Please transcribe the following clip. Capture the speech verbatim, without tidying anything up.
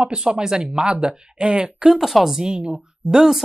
Uma pessoa mais animada, é, canta sozinho, dança.